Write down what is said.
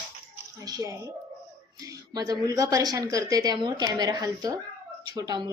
अशी आहे. माझा मुलगा परेशान करते, त्यामुळे कॅमेरा हलतो, छोटा मुलगा.